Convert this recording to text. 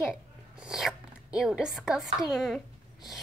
Ew, disgusting.